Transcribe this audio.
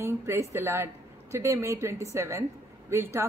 Praise the Lord. Today, May 27th, we'll talk.